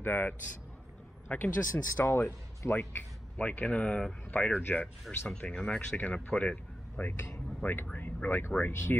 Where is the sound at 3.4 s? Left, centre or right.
Left.